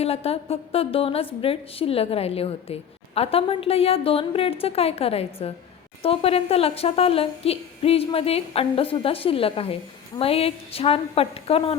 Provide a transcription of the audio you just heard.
आता फक्त दोनच ब्रेड शिल्लक राहिले होते. आता म्हटलं या दोन ब्रेडचं काय करायचं? तोपर्यंत लक्षात आलं की फ्रीजमध्ये एक अंडसुद्धा शिल्लक आहे. मग एक छान पटकन.